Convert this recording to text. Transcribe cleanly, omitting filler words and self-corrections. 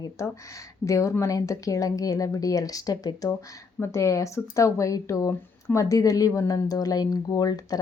ಇತ್ತು. ದೇವ್ರ ಮನೆ ಅಂತೂ ಕೇಳೋಂಗೆ ಇಲ್ಲ ಬಿಡಿ, ಎರಡು ಸ್ಟೆಪ್ ಇತ್ತು. ಮತ್ತು ಸುತ್ತ ವೈಟು, ಮಧ್ಯದಲ್ಲಿ ಒಂದೊಂದು ಲೈನ್ ಗೋಲ್ಡ್ ಥರ.